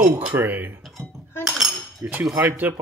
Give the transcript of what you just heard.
Cray. Honey. You're too hyped up.